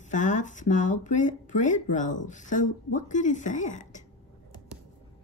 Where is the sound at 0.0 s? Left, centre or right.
Left.